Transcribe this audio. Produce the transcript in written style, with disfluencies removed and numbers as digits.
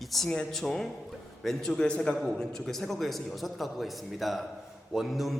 2층에 총 왼쪽에 3가구, 오른쪽에 3가구에서 6가구가 있습니다. 원룸